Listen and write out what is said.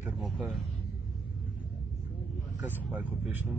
تر موقع کس پای خو پیش.